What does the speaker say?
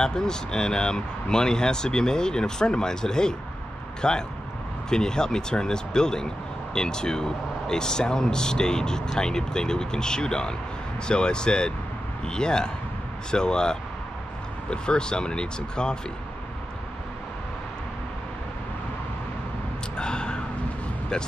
Happens, and money has to be made. And a friend of mine said, hey, Kyle, can you help me turn this building into a sound stage kind of thing that we can shoot on? So I said, yeah. So, but first I'm gonna need some coffee. That's